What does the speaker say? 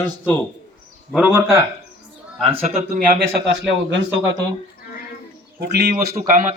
गंजतो, बरोबर का? आणि सतत तुम्ही अभ्यासात असल्यावर गंजतो का तो? कुठलीही वस्तू कामात.